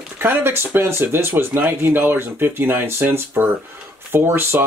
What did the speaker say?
Kind of expensive. This was $19.59 for 4